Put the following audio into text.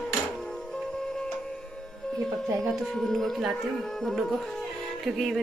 ये पक जाएगा तो फिर गुन्नू को खिलाती हूँ, गुन्नू को, क्योंकि।